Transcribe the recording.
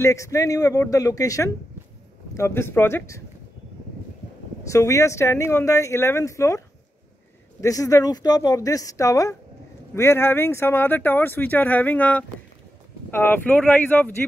I'll explain you about the location of this project. So we are standing on the 11th floor. This is the rooftop of this tower. We are having some other towers which are having a floor rise of G.